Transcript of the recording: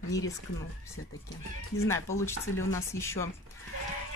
Не рискну все-таки. Не знаю, получится ли у нас еще.